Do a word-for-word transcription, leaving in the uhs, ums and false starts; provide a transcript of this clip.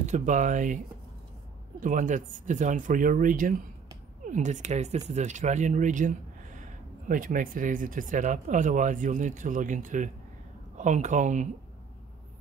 To buy the one that's designed for your region. In this case, this is the Australian region, which makes it easy to set up. Otherwise, you'll need to log into Hong Kong.